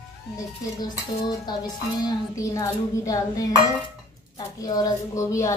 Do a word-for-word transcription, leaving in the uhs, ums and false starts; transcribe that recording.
देखिए दोस्तों, तब इसमें हम तीन आलू भी डाल रहे हैं ताकि और गोभी आलू।